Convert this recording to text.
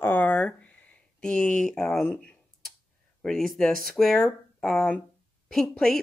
Are the what are these? The square pink plate.